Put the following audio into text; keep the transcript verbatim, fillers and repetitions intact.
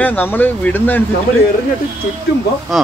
നമ്മൾ വിടുന്ന നമ്മൾ എറിഞ്ഞിട്ട് ചുറ്റുമ്പോ.